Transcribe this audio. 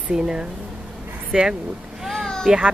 Szene. Sehr gut. Wir haben